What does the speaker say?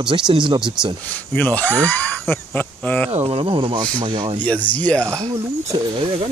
Ab 16, die sind ab 17. Genau. Ne? Ja, aber dann machen wir doch mal einfach mal hier ein. Ja, sehr. Oh, Lute, ey. Ja, gar